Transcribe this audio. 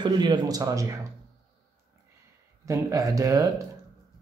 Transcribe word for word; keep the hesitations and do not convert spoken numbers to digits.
الحلول ديال هذه المتراجحة؟ إذا الأعداد.